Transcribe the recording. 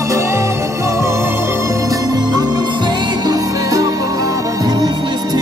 Better go. I can save myself a lot of useless.